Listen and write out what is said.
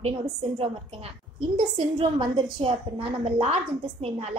அப்படின்னு ஒரு சிண்ட்ரோம் இருக்குங்க. இந்த சிண்ட்ரோம் வந்துருச்சு அப்படின்னா நம்ம லார்ஜ் இன்டெஸ்டைனால